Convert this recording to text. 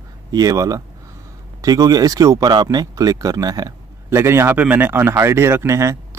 ये वाला, ठीक हो गया। इसके ऊपर आपने क्लिक करना है, लेकिन यहाँ पे मैंने अनहाइड ही रखने हैं।